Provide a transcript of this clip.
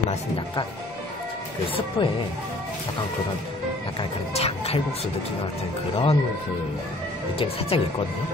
맛은 약간 그 스프에 약간 그런 장칼국수 느낌 같은 그런 그 느낌 살짝 있거든요.